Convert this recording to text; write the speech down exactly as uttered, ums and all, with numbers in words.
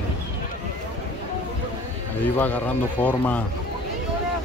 Ahí va agarrando forma.